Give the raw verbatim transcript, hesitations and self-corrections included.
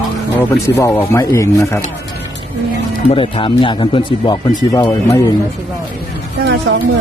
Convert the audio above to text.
โอ้เพิ่นสิเว้าออกมาเองนะครับ บ่ได้ถามยากกันเพิ่นสิบอกเพิ่นสิเว้าออกมาเอง สิบอกเอง แต่ว่าสองมือ